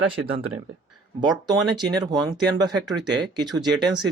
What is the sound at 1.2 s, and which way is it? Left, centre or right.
Speech, centre.